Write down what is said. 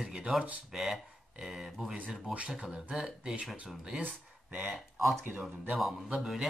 G4 ve bu vezir boşta kalırdı. Değişmek zorundayız. Ve at G4'ün devamında böyle.